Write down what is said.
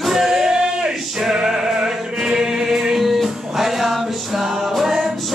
Kryj się, kryj. A ja myślałem, że